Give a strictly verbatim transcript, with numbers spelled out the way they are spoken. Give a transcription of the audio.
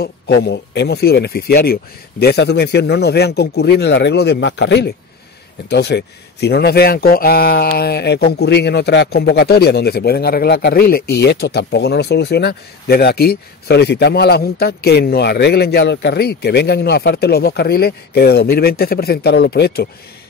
Como hemos sido beneficiarios de esa subvención, no nos dejan concurrir en el arreglo de más carriles. Entonces, si no nos dejan co- a, a concurrir en otras convocatorias donde se pueden arreglar carriles y estos tampoco nos lo solucionan, desde aquí solicitamos a la Junta que nos arreglen ya los carriles, que vengan y nos asfalten los dos carriles que de dos mil veinte se presentaron los proyectos.